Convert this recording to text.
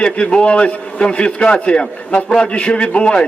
Як відбувалась конфіскація. Насправді, що відбувається?